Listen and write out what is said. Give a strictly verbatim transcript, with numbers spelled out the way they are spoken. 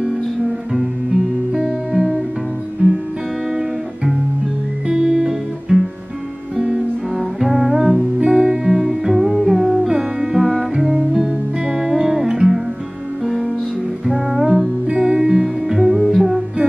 사랑은 풍경은 밤이 되면 시간은 흔적.